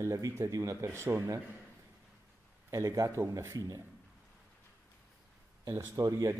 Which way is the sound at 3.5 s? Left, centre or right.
Right.